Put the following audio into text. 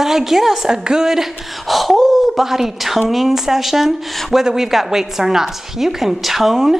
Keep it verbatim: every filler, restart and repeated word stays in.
But I get us a good whole body toning session, whether we've got weights or not. You can tone.